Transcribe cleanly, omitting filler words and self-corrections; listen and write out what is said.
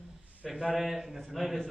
Pe care noi le